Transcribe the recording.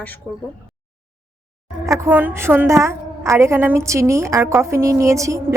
Brush করব। এখন সন্ধ্যা, আর এখানে আমি চিনি আর কফি নিয়ে নিয়েছি।